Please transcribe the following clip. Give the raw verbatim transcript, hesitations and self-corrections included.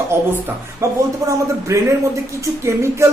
অবস্থা, বা বলতে পারো আমাদের ব্রেনের মধ্যে কিছু কেমিক্যাল।